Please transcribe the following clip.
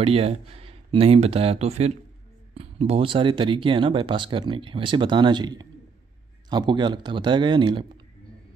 बढ़िया है, नहीं बताया तो फिर बहुत सारे तरीके हैं ना बाईपास करने के। वैसे बताना चाहिए। आपको क्या लगता है, बताएगा या नहीं लगता?